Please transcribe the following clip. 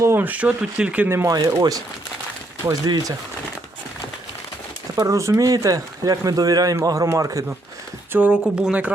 Словом, що тут тільки немає. Ось. Ось дивіться. Тепер розумієте, як ми довіряємо агромаркету. Цього року був найкращий.